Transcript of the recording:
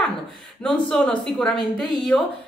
Non sono sicuramente io.